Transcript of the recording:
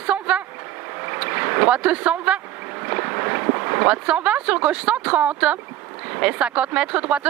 120, droite 120, droite 120 sur gauche 130 et 50 mètres droite.